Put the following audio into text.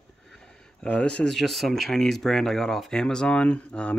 This is just some Chinese brand I got off Amazon.